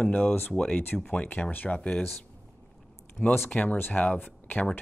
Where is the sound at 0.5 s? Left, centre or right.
Centre.